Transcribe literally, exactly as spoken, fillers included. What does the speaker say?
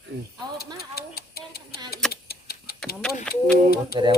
เอามาเอาแป้งต่างหากอีก น้ำมนต์ปู แสดง